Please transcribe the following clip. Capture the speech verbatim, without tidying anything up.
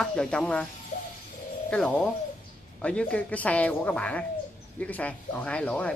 Vào trong cái lỗ ở dưới cái cái xe của các bạn á, dưới cái xe còn hai lỗ hai.